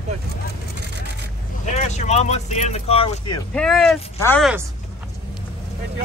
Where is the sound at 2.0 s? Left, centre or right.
Left.